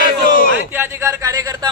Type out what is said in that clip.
माहिती अधिकार कार्यकर्ता.